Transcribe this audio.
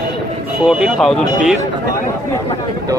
40,000 rupees. तो।